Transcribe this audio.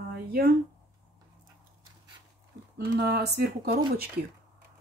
Я на сверху коробочки.